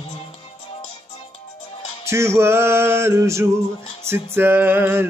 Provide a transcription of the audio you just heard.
Tu vois le jour, c'est ta.